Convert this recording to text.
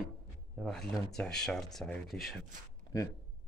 راح اللون تاع الشعر تاعي يولي شاب. إيه.